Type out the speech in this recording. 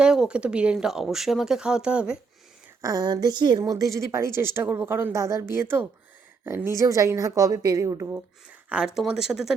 যাই হোক, ওকে তো বিরিয়ানিটা অবশ্যই আমাকে খাওয়াতে হবে। দেখি এর মধ্যে যদি পারি চেষ্টা করবো, কারণ দাদার বিয়ে তো, নিজেও জানি না কবে পেরে উঠবো। আর তোমাদের সাথে তো।